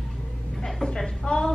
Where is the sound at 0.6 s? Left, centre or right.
Centre.